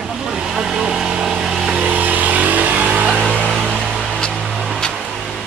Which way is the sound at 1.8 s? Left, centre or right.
Right.